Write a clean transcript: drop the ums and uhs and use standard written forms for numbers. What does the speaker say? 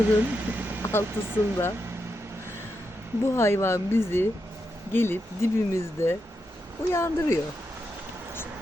Altısında bu hayvan bizi gelip dibimizde uyandırıyor.